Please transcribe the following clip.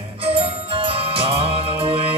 Gone away.